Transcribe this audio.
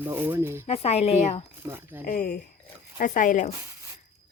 บ่โอ้เนี่ย แล้วใส่แล้ว บ่ใส่ เออแล้วใส่แล้ว